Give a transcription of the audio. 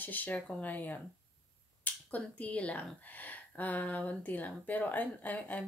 Share ko ngayon. Konti lang. Konti lang. Pero I'm